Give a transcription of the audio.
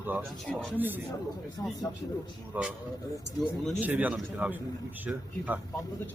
Burada. Burada. Çevir yana Metin abi şimdi bir kişi. Ha.